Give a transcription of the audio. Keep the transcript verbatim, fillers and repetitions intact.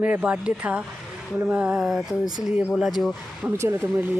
मेरे बर्थडे था, बोले मैं तो इसलिए बोला जो मम्मी चलो तुम्हारे लिए।